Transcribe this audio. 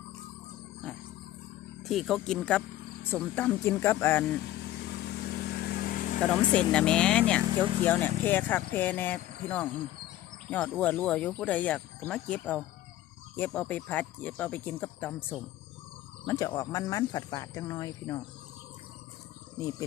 ที่เขากินกับส้มตำกินกับอัน ขนมเส้นนะแม่เนี่ยเขียวๆเนี่ยแพร่คักแพร่แน่พี่น้อง ยอดอ้วรั่วอยู่ผู้ใดอยากก็มาเก็บเอา เก็บเอาไปผัดเก็บเอาไปกินกับตำส้ม มันจะออกมันๆฝาดๆจังน้อยพี่น้อง นี่เป็น